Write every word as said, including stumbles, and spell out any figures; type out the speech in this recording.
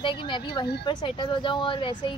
है कि मैं भी वहीं पर सेटल हो जाऊँ और वैसे ही।